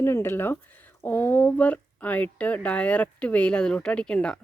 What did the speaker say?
ഉണ്ടല്ലോ, ഓവർ ആയിട്ട് ഡയറക്റ്റ് വെയിൽ അതിലോട്ട് അടിക്കണ്ട.